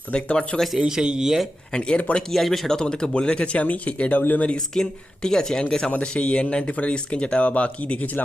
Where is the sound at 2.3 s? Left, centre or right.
Centre; by 4.5 s left.